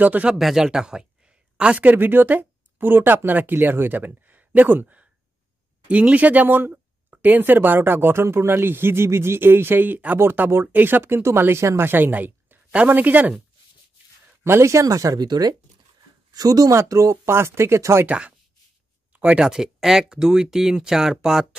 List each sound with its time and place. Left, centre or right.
0.0 s speech: right
0.4 s speech: centre
0.7 s a sound: centre
1.9 s speech: right
5.9 s speech: right
11.2 s speech: right
11.9 s a woman's voice: right
14.4 s speech: right
16.7 s speech: right
17.3 s speech: right
19.1 s a sound: right
19.4 s speech: centre